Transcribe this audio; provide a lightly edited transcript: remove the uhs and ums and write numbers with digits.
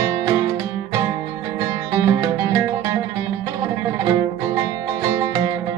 (no speech)